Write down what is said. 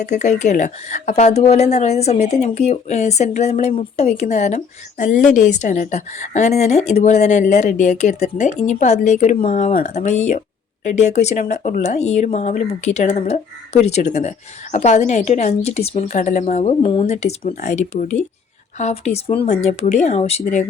ഒക്കെ കഴിക്കുമല്ലോ. അപ്പോൾ അതുപോലെ എന്ന് പറയുന്ന സമയത്ത് നമുക്ക് ഈ സെൻറ്ററിൽ നമ്മൾ ഈ മുട്ട വയ്ക്കുന്ന കാരണം നല്ല ടേസ്റ്റാണ് കേട്ടോ. അങ്ങനെ ഞാൻ ഇതുപോലെ തന്നെ എല്ലാം റെഡിയാക്കി എടുത്തിട്ടുണ്ട്. ഇനിയിപ്പോൾ അതിലേക്കൊരു മാവാണ് നമ്മൾ ഈ റെഡിയാക്കി വെച്ചിട്ട് നമ്മുടെ ഉരുള ഈ ഒരു മാവിൽ മുക്കിയിട്ടാണ് നമ്മൾ പൊരിച്ചെടുക്കുന്നത്. അപ്പോൾ അതിനായിട്ട് ഒരു 5 ടീസ്പൂൺ കടലമാവ്, 3 ടീസ്പൂൺ അരിപ്പൊടി, ഹാഫ് ടീസ്പൂൺ മഞ്ഞൾപ്പൊടി, ആവശ്യത്തിന്.